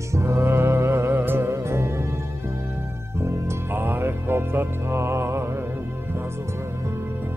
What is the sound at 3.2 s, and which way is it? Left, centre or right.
Music, right.